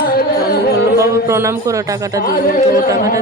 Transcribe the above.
তো আমি বললাম, বাবা প্রণাম করো, টাকাটা দিয়ে। তো ও টাকাটা।